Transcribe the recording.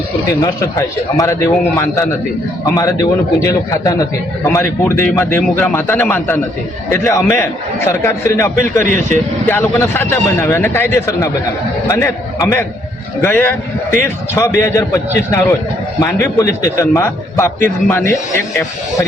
સંસ્કૃતિ નષ્ટ થાય છે. અમારા દેવોમાં માનતા નથી, અમારા દેવોનું પૂંજેલું ખાતા નથી, અમારી કુળદેવીમાં દેવમોગરા માતાને માનતા નથી. એટલે અમે સરકારશ્રીને અપીલ કરીએ છીએ કે આ લોકોને સાચા બનાવે અને કાયદેસરના બનાવે. અને અમે ગયે 30/6/2025ના રોજ માંડવી પોલીસ સ્ટેશનમાં બાપ્તિસ્માની એક.